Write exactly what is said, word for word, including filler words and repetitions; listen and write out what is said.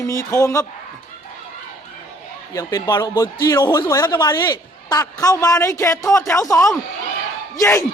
มีธงครับ ยังเป็นบอลบนจี้โอ้โหสวยครับจังหวะนี้ ตักเข้ามาในเขตโทษแถวสอง ยิง